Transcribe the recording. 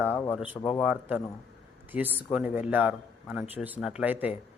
వారు శుభవార్తను తీసుకొని వెళ్ళారు. మనం చూసినట్లయితే.